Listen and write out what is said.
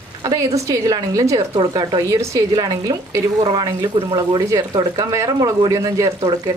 അത് ഏത് സ്റ്റേജിലാണെങ്കിലും ചേർത്ത് കൊടുക്കാം കേട്ടോ. ഈ ഒരു സ്റ്റേജിലാണെങ്കിലും എരിവ് കുറവാണെങ്കിലും കുരുമുളക് പൊടി ചേർത്ത് കൊടുക്കാം. വേറെ മുളക് പൊടിയൊന്നും ചേർത്ത് കൊടുക്കരുത്.